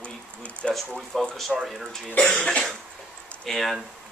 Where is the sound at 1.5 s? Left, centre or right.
Centre.